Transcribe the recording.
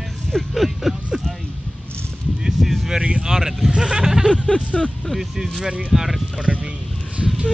This is very hard. This is very hard for me.